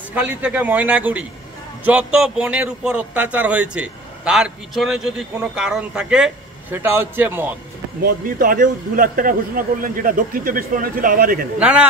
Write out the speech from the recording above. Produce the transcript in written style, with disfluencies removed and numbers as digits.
খালি থেকে ময়নাগুড়ি যত বনের উপর অত্যাচার হয়েছে তার পিছনে যদি কোনো কারণ থাকে সেটা হচ্ছে মদ। মদ নিয়ে তো আগেও 2 লাখ টাকা ঘোষণা করলেন, যেটা দক্ষিণ 24 পরগনা ছিল, আবার এখানে। না না,